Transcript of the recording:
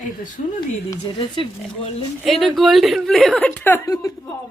এই তো শুনো দিয়ে দিয়েছে, এটা হচ্ছে গোল্ডেন। এটা golden play button.